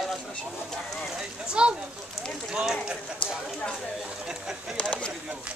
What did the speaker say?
صور.